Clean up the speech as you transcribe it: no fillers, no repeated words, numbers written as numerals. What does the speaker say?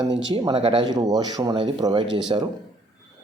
సంబంధించి మనకు attached washroom అనేది ప్రొవైడ్ చేశారు.